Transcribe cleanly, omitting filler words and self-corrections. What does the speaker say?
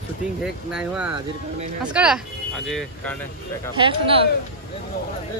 Shooting শেষ নাই হোৱা, আজিৰ কাৰণে। ভাস্কৰা। আজিৰ কাৰণে। শেষ ন?